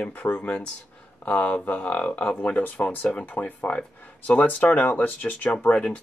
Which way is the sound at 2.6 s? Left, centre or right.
Left.